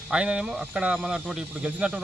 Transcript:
ఆయనేమో అక్కడ మన అటువంటి ఇప్పుడు గెలిచినటువంటి.